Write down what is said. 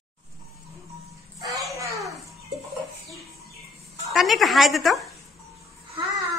তার একটা হাই দে তো।